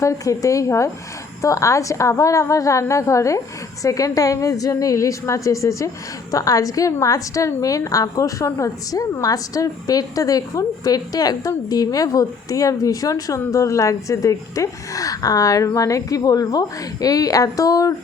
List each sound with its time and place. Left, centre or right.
0.0 s a woman's voice: left